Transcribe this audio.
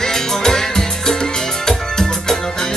Jóvenes, porque no.